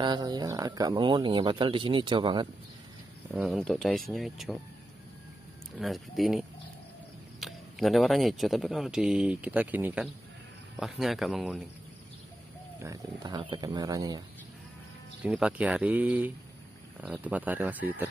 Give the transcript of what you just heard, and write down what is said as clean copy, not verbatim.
Saya agak menguning ya, padahal di sini hijau banget. Untuk caisinya hijau. Nah, seperti ini. Sebenarnya warnanya hijau, tapi kalau di kita gini kan warnanya agak menguning. Nah, itu entah apa kameranya ya. Ini pagi hari, itu matahari masih.